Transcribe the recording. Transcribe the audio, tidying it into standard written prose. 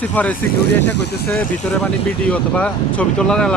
পরে সিকিউরিটি এসে কইতেছে ভিতরে মানে ভিডিও অথবা ছবি তোলার।